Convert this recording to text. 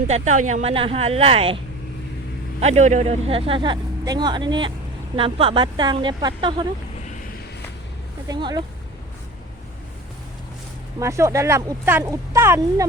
Tak tahu yang mana halai. Aduh, aduh, aduh. Sat, sat, sat. Tengok ni. Nampak batang dia patah tu. Kita tengok lu. Masuk dalam hutan-hutan.